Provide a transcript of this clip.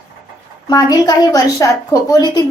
मागील काही वर्षात खोपोलीतील.